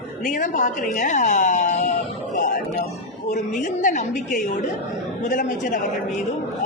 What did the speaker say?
நீங்க தான் பாக்குறீங்க, ஒரு மிகுந்த நம்பிக்கையோடு முதலமைச்சர் அவர்கள் மீதும்.